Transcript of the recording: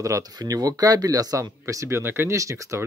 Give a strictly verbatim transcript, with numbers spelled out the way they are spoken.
Квадратов у него кабель, а сам по себе наконечник вставляется.